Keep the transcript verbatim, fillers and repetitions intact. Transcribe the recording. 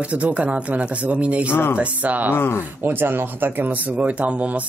人どうかなってもなんかすごいみんないい人だったしさ、うん。おーちゃんの畑もすごい田んぼも。